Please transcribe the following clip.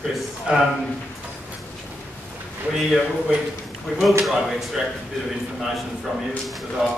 Chris. We will try to extract a bit of information from you, because